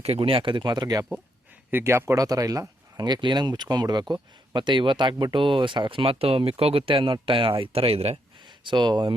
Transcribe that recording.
ಗುಣಿ ಹಾಕೋದಕ್ಕೆ ಮಾತ್ರ ಗ್ಯಾಪು. ಈ ಗ್ಯಾಪ್ ಕೊಡೋ ಥರ ಇಲ್ಲ, ಹಾಗೆ ಕ್ಲೀನಾಗಿ ಮುಚ್ಕೊಂಡ್ಬಿಡ್ಬೇಕು. ಮತ್ತು ಇವತ್ತು ಹಾಕ್ಬಿಟ್ಟು ಅಕಸ್ಮಾತ್ ಮಿಕ್ಕೋಗುತ್ತೆ ಅನ್ನೋ ಈ ಥರ ಇದ್ದರೆ ಸೊ.